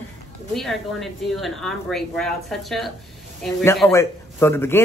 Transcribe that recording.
We are going to do an ombre brow touch-up, and we're now, oh wait, so the beginning.